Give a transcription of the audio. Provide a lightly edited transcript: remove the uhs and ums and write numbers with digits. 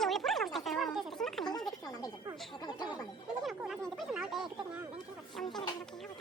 원래 보라색 하고 싶었어요. 심각하네. 염색해놓고 나중에 이제 뿌리좀 나올 때 그때 그냥 염색을 이렇게 하고.